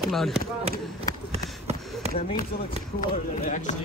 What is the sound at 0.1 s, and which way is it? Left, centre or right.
Speech, centre.